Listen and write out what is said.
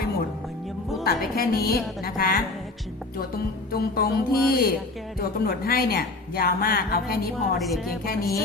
ไปหมดครูตัดไปแค่นี้นะคะ โจทย์ตรงที่โจทย์กำหนดให้เนี่ยยาวมากเอาแค่นี้พอเด็กๆเขียนแค่นี้